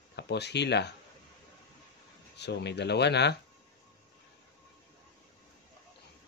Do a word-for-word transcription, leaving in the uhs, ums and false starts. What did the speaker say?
Tapos hila. So may dalawa na.